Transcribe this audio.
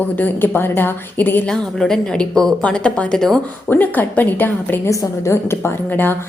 போகுது. இங்கே பாருடா, இது எல்லாம் அவளோட நடிப்பு, பணத்தை பார்த்ததும் உன்னை கட் பண்ணிட்டா அப்படின்னு சொன்னதும், இங்கே பாருங்கடா,